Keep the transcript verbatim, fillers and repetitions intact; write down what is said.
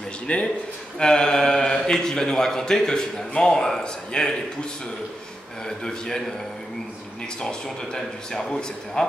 Imaginer, euh, et qui va nous raconter que finalement, euh, ça y est, les pouces euh, deviennent une, une extension totale du cerveau, et cetera.